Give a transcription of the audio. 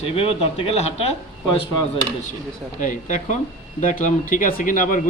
এইভাবে ধরতে গেলে হাতটা কয়েস পাওয়া যায় বেশি। এই এখন দেখলাম ঠিক আছে কিনা আবার।